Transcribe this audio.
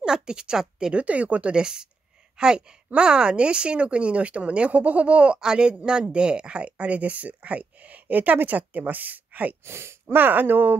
なってきちゃってるということです。はい。まあね、C の国の人もね、ほぼほぼあれなんで、はい、あれです。はい。食べちゃってます。はい。まあ、